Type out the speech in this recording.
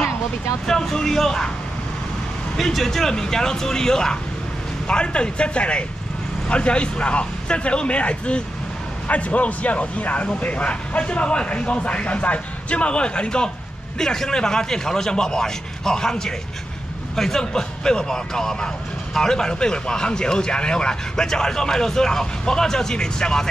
我比较这拢处理好啊，恁觉这个物件拢处理好啊，啊，你等于切切咧，啊，你听意思啦吼，切切阮美乃滋，啊，一铺拢死啊5天啦，你讲白话，啊，这摆我会共你讲啥，你敢知？这摆我会共你讲，你共囥咧房仔顶，烤炉上抹抹咧，吼，烘一下，反正8月半到啊嘛，后礼拜就8月半烘一下好食呢，好无来？欲食我你讲莫啰嗦啦吼，我到超市卖一只偌济。